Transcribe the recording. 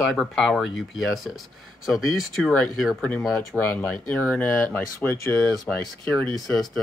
CyberPower UPSs. So these two right here pretty much run my internet, my switches, my security system.